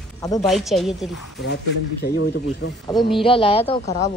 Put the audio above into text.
अबे बाइक चाहिए तेरी। रात के टाइम भी चाहिए, वही तो पूछ रहा हूँ। अबे मीरा लाया था वो खराब।